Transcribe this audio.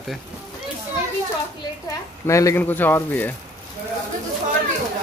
इसमें भी चॉकलेट है। नहीं, लेकिन कुछ और भी है। कुछ और भी होगा।